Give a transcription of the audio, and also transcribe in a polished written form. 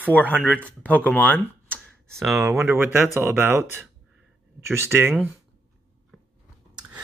400th Pokemon. So I wonder what that's all about. Interesting.